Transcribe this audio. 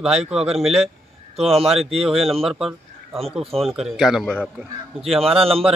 भाई को अगर मिले तो हमारे दिए हुए नंबर पर हमको फ़ोन करें। क्या नंबर है आपका? जी, हमारा नंबर।